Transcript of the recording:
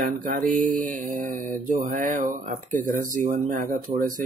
जानकारी जो है आपके गृहस्थ जीवन में अगर थोड़े से।